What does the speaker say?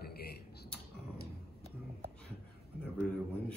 Games? Whenever they're winning.